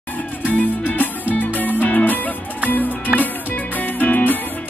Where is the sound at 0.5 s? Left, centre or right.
Left.